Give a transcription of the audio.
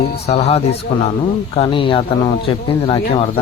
సలహా తీసుకున్నాను, కానీ అతను చెప్పింది నాకేం అర్థం.